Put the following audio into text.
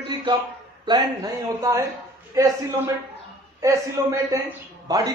का प्लान नहीं होता है, एसिलोमेट है, बॉडी।